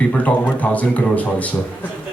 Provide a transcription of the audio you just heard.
People talk about 1,000 crores also.